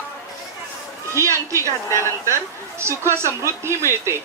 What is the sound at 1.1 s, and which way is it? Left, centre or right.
Speech, right.